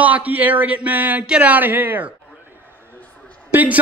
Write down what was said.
Cocky, arrogant man. Get out of here. Big